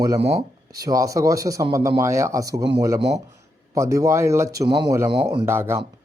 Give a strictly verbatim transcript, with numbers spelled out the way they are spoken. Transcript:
മൂലമോ ശ്വാസകോശ സംബന്ധമായ അസുഖം മൂലമോ പതിവായുള്ള ചുമ മൂലമോ ഉണ്ടാകാം.